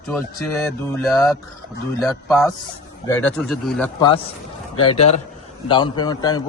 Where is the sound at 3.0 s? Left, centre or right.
Centre.